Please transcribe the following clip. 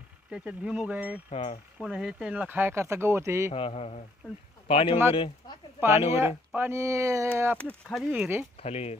त्याच्यात भुईमुग आहे. पुन्हा हे त्यांना खाया करता गवत आहे. हा हा हा पाणी वगैरे? पाणी वगैरे? पाणी आपले खाली आहे रे. खाली.